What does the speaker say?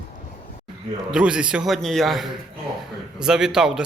Друзі, сьогодні я завітав до